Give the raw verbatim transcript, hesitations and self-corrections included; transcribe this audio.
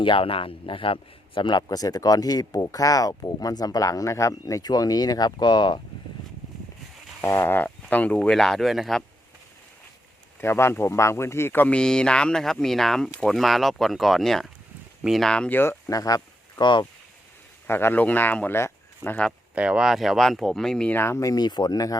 ยาวนานนะครับสำหรับเกษตรกรที่ปลูกข้าวปลูกมันสำปะหลังนะครับ ในช่วงนี้นะครับก็ ต้องดูเวลาด้วยนะครับ แถวบ้านผมบางพื้นที่ก็มีน้ำนะครับ มีน้ำฝนมารอบก่อนๆเนี่ย มีน้ำเยอะนะครับ ก็ พากันลงนาหมดแล้วนะครับ แต่ว่าแถวบ้านผมไม่มีน้ำไม่มีฝนนะครับ